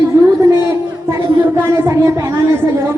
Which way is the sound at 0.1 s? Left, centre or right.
Right.